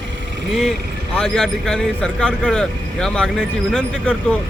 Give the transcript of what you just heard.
मी आज या ठिकाणी सरकारकडं या मागण्याची विनंती करतो.